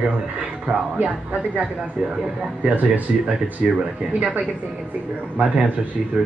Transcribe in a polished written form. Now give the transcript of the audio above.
Prowl. Yeah, that's exactly what I was thinking. Yeah, okay. Yeah, it's like I could see her, but I can't. You definitely can see it see through. My pants are see-through.